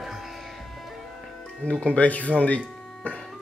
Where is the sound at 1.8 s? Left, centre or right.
Left.